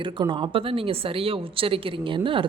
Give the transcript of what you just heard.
இருக்கணும். அப்போ தான் நீங்கள் சரியாக உச்சரிக்கிறீங்கன்னு அர்த்தம்.